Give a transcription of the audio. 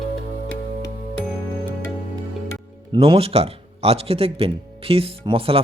নমস্কার, আজকে দেখবেন ফিশ মশলা।